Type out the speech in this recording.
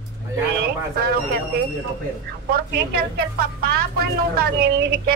Sí, claro que sí. Por fin que el papá pues nunca ni siquiera.